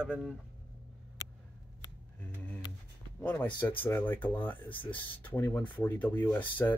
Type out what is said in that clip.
And one of my sets that I like a lot is this 2140 WS set.